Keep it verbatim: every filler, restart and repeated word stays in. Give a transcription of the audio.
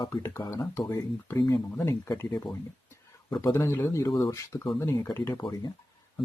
காப்பீட்டுக்கான தொகை ப்ரீமியம் வந்து நீங்கள் கட்டிகிட்டே போவீங்க. ஒரு பதினஞ்சுலேருந்து இருபது வருஷத்துக்கு வந்து நீங்கள் கட்டிகிட்டே போகிறீங்க.